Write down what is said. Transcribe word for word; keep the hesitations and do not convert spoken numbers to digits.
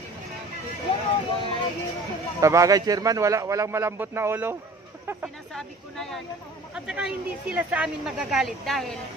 Sabagay, Chairman, wala, walang malambot na ulo. Sinasabi ko na yan. At saka hindi sila sa amin magagalit dahil.